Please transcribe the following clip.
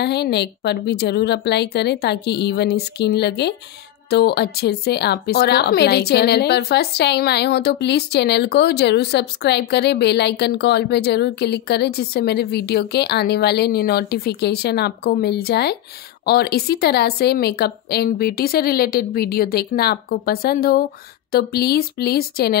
है। नेक पर भी ज़रूर अप्लाई करें ताकि इवन स्किन लगे, तो अच्छे से आप इसको और आप मेरे चैनल पर फर्स्ट टाइम आए हो तो प्लीज़ चैनल को ज़रूर सब्सक्राइब करें, बेल आइकन को ऑल पे ज़रूर क्लिक करें, जिससे मेरे वीडियो के आने वाले न्यू नोटिफिकेशन आपको मिल जाए। और इसी तरह से makeup and beauty से रिलेटेड वीडियो देखना आपको पसंद हो तो please please channel.